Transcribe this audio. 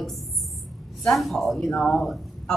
Example, you know,